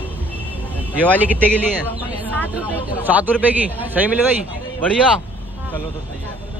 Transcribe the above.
ये वाली कितने की लिए हैं? 7 रुपए की। 7 रुपए की। सही मिल गई, बढ़िया। चलो तो सही है।